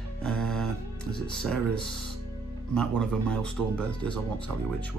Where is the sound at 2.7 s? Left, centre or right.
Centre.